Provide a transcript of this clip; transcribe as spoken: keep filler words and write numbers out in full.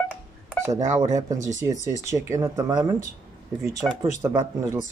So now what happens, you see it says check in at the moment. If you check, push the button, it'll